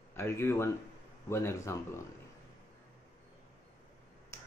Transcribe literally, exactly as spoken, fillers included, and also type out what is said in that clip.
I will give you one, one example only.